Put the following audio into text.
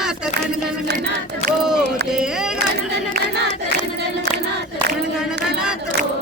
गण गण गणात होते, गण गण गणात, गण गण गणात, गण गण गणात.